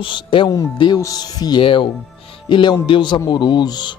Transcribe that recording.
É um Deus fiel, Ele é um Deus amoroso.